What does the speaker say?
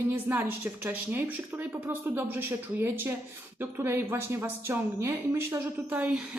Nie znaliście wcześniej, przy której po prostu dobrze się czujecie, do której właśnie Was ciągnie i myślę, że tutaj